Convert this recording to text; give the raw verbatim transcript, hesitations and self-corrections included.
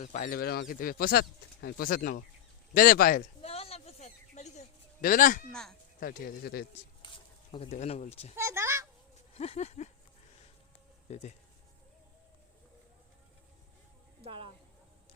পায়েল এবারে আমাকে দেবে প্রসাদ, আমি প্রসাদ নেবো। দে দে পায়েল। দেবে না? না। তাহলে ঠিক আছে, চলে যাচ্ছি। ওকে দেবে না বলছে। দে দে। দাঁড়া।